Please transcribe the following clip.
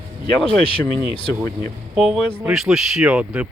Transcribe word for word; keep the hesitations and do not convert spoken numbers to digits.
Я вважаю, що мені сьогодні повезло. Прийшло ще одне.